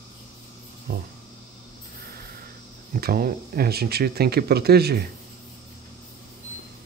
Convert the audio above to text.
Ó. Então a gente tem que proteger.